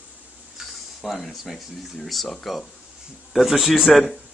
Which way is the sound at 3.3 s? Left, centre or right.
Centre.